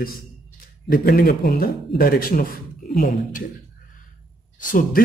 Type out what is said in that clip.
Depending upon the direction of moment here. So